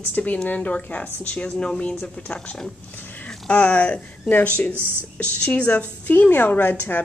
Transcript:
To be an indoor cat since she has no means of protection. Now she's a female red tabby.